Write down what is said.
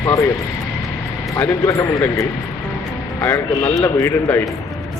മാറിയത്. അനുഗ്രഹമുണ്ടെങ്കിൽ അയാൾക്ക് നല്ല വീടുണ്ടായിരിക്കും.